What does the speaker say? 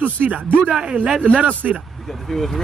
To see that. Do that and let us see that. Because if it was